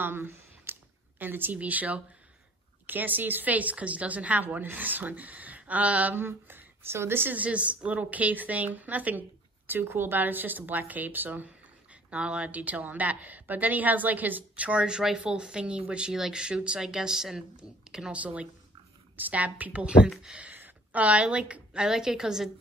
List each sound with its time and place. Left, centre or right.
0.0 s a sound: right
1.2 s speech: right
6.1 s a woman's voice: right
7.3 s speech: right
9.7 s speech: right
16.1 s speech: centre
18.1 s speech: right
20.5 s a woman's voice: right; by 22.5 s centre